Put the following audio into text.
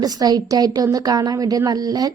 Straight ആയിട്ടൊന്ന് കാണാൻ വേണ്ടി നല്ല.